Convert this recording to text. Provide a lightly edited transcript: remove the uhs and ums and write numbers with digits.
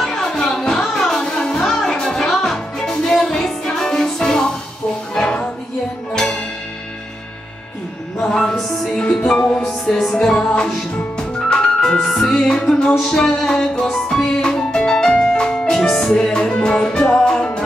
Na, na, na, na, na, na, neresna in sploh pokvarjena. In marsikdo se zgraža, posebno še gospe, ki se morda.